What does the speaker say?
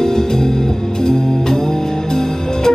(no speech)